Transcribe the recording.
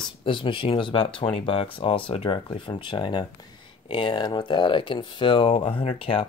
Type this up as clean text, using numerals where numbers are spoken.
This machine was about 20 bucks, also directly from China. And with that, I can fill 100 caps.